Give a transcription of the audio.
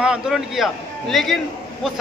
आंदोलन किया, लेकिन वो।